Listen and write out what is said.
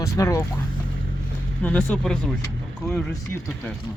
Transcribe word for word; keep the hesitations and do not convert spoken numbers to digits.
Сноровку. Ну, не супер зручно. Там, коли вже сів, то теж, ну.